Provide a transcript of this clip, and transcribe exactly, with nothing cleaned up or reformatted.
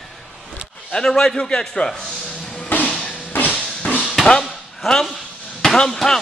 And a right hook extra. Hum, hum, hum, hum.